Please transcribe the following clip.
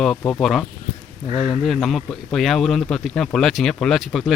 போக போகிறோம். அதாவது வந்து நம்ம இப்போ என் ஊர் வந்து பார்த்திங்கன்னா பொள்ளாச்சிங்க. பொள்ளாச்சி பக்கத்தில்.